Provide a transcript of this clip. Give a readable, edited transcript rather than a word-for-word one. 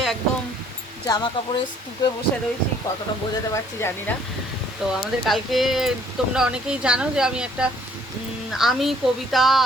একদম জামা কাপড়ের স্তূপে বসে রয়েছি, কতটা বোঝাতে পারছি জানি না। তো আমাদের কালকে তোমরা অনেকেই জানো যে আমি কবিতা।